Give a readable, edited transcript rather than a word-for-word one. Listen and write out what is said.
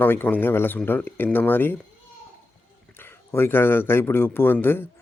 வைக்கணுங்க வெள்ளை சுண்டல். இந்த மாதிரி ஒரு கைப்பிடி உப்பு வந்து.